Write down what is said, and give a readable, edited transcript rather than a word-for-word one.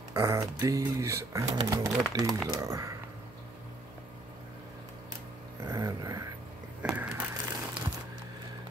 These, I don't know what these are. And